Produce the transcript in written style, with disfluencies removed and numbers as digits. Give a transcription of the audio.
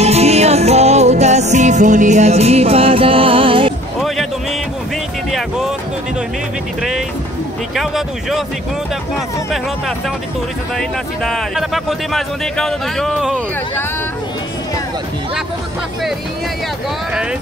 Minha volta, sinfonia de pardais. Hoje é domingo, 20 de agosto de 2023, e Caldas do Jorro se conta com a superlotação de turistas aí na cidade. Para curtir mais um dia em Caldas do Jorro. Já fomos pra feirinha e agora... É.